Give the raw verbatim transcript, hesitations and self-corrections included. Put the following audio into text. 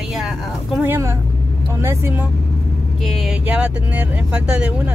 Ella, ¿cómo se llama? Onésimo, que ya va a tener, en falta de una.